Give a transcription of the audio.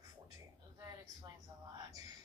14. That explains a lot.